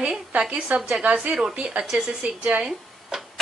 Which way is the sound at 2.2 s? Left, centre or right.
Right.